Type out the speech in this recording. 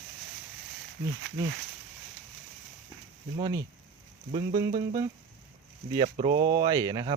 นี่นี่ เห็นบ่นี่ เบิ้งเบิ้งเบิ้งเบิ้ง เรียบร้อยนะครับ